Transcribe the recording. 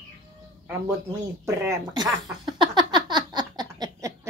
Lembut miber.